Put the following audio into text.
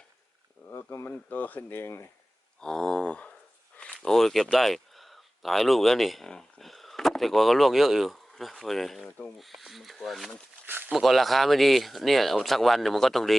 เออก็มันโตขึ้นเองเลย อ๋อ โอ้เก็บได้ หลายลูกแล้วนี่ แต่ก่อนก็ร่วงเยอะอยู่นะพ่อใหญ่ เออต้องเมื่อก่อนมัน เมื่อก่อนราคาไม่ดีเนี่ยเอาสักวันเดี๋ยวมันก็ต้องดี